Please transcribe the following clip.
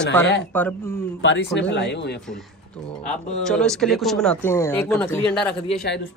पर इसने फैलाए हुए हैं फुल। तो अब चलो इसके लिए कुछ बनाते हैं। एक वो नकली अंडा रख दिया शायद उस।